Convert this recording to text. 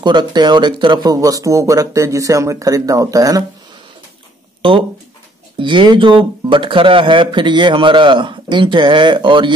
को रखते हैं और एक तरफ वस्तुओं को रखते हैं जिसे हमें खरीदना होता है ना। तो ये जो बटखरा है, फिर ये हमारा इंच है और।